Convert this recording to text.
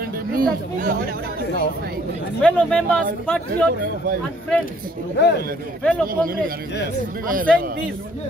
Mr. Speaker, fellow members, patriots and friends, fellow comrades, I'm saying this.